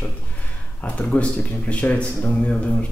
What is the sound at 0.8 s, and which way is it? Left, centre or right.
Speech, centre.